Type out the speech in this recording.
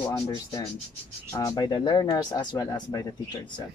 Understand by the learners as well as by the teacher itself.